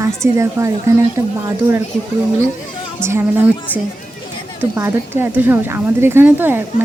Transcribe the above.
আসছি দেখো, আর এখানে একটা বাঁদর আর কুকুর মিলে ঝামেলা হচ্ছে। তো বাঁদরটা এত সাহস, আমাদের এখানে তো।